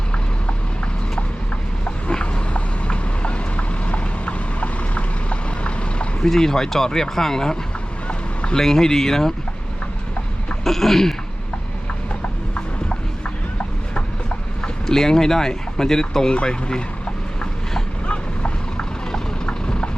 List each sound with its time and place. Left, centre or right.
2.0 s vehicle: left
6.2 s speech: centre
8.0 s vehicle: left
8.5 s speech: centre
10.6 s speech: centre
14.6 s speech: centre
18.0 s vehicle: left